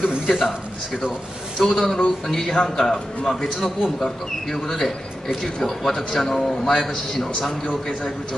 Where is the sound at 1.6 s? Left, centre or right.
Centre.